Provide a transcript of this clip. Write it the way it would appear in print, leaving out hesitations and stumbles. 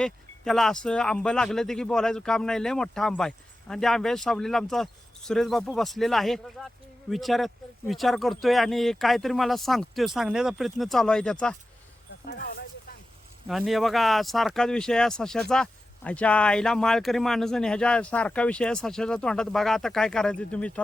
त्याला असं आंबा लागलं ते की बोलायचं काम नाही, लय मोठा आंबा आहे. आणि त्या आंब्याच्या सावलीला आमचा सुरेश बापू बसलेला आहे, विचार विचार करतोय आणि काहीतरी मला सांगतोय, सांगण्याचा प्रयत्न चालू आहे त्याचा. आणि हे बघा, सारखाच विषय आहे सशाचा. ह्याच्या आईला माळकरी माणूस आणि ह्याच्या सारखा विषय आहे सशाच्या तोंडात. बघा आता काय करायचं तुम्ही.